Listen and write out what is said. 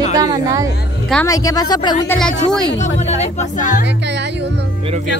Cama, nadie. Cama, ¿y qué pasó? Pregúntale a Chuy. Como la vez pasada. Es que allá hay uno. Pero